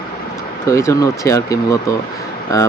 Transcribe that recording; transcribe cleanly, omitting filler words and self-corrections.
তো এই জন্য হচ্ছে আর কি মূলত।